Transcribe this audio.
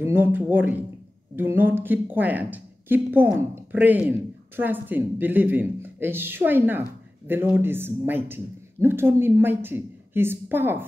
Do not worry. Do not keep quiet. Keep on praying, trusting, believing. And sure enough, the Lord is mighty. Not only mighty, He's powerful.